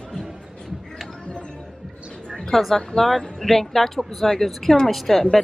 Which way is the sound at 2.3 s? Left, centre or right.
Centre.